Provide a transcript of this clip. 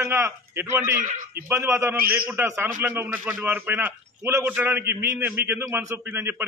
ఎటువంటి ఇబ్బంది వాతావరణం లేకుండా సానుకూలంగా ఉన్నటువంటి వారిపైన కూలగొట్టడానికి మీకెందుకు మనసు ఒప్పిందని చెప్పి.